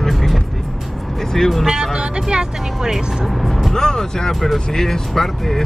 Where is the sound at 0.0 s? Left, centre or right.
Centre.